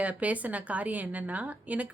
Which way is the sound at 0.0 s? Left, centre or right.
Right.